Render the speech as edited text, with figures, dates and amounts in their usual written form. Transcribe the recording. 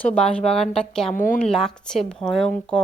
বাঁশবাগানটা কেমন লাগছে, ভয়ঙ্কর।